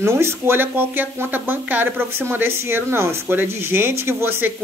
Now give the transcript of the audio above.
Não escolha qualquer conta bancária para você mandar esse dinheiro, não. Escolha de gente que você